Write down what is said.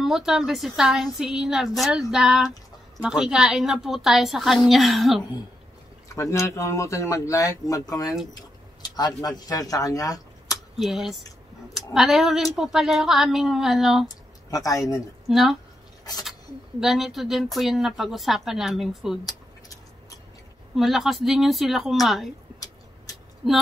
Kalimutan bisitahin si Ina Velda. Makikain na po tayo sa kanya. Huwag niyo kalimutan mag-like, mag-comment, at mag-share sa kanya. Yes. Pareho rin po pala yung aming ano, Kakainin. No? Ganito din po yung napag-usapan naming food. Malakas din yun sila kumain. No?